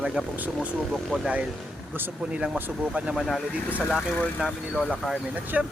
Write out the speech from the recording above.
Talaga pong sumusubok po dahil gusto po nilang masubukan na manalo dito sa Lucky World namin ni Lola Carmen. At syempre,